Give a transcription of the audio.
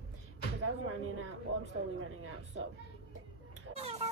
Because I was running out. Well, I'm slowly running out, so.